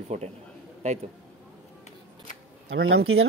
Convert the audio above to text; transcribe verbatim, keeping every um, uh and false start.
ফোটে না, তাই তো? আপনার নাম কি জানো?